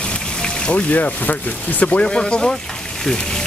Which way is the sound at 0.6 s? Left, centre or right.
Left.